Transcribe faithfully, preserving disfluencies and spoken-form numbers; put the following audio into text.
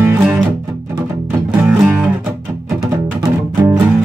(no speech)